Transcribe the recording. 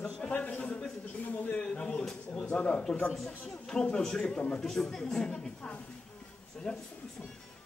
Запитайте, що записати, щоб ми могли. Да, только крупным шрифтом напишите. Я просто.